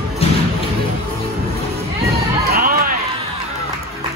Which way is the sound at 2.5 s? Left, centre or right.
Right.